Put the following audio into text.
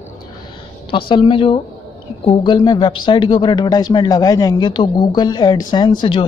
तो असल में जो गूगल में वेबसाइट के ऊपर एडवर्टाइजमेंट लगाए जाएंगे तो गूगल एडसेंस जो